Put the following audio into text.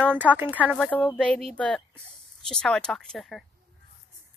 I'm talking kind of like a little baby, but it's just how I talk to her.